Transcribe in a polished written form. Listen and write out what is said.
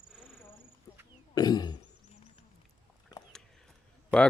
ปลา